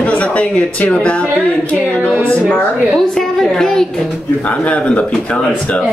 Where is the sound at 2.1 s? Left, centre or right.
Right.